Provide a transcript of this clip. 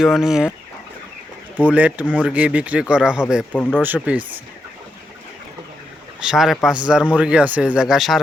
নিয়ে পুলেট মুরগি বিক্রি করা হবে 1500 পিস। ৫,৫০০ মুরগি আছে এই জায়গায়।